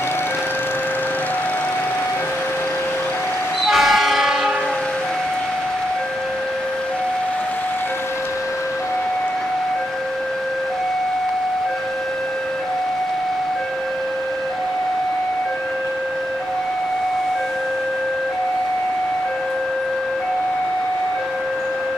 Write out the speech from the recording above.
(no speech)